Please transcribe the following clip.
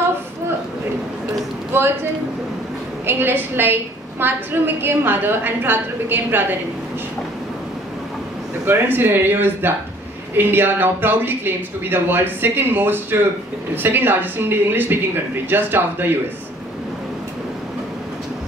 Of words in English like Matru became mother and Bhratru became brother in English. The current scenario is that India now proudly claims to be the world's second largest English-speaking country, just after the US.